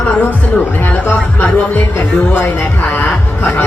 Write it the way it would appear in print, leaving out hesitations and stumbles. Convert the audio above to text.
มาร่วมสนุกนะคะแล้วก็มาร่วมเล่นกันด้วยนะคะขออนุญาต